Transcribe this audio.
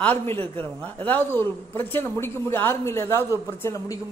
ஆர்மியில் இருக்கிறவங்க ஏதாவது ஒரு பிரச்சனை முடிக்க முடியும், ஆர்மியில் ஏதாவது ஒரு பிரச்சனை முடிக்க.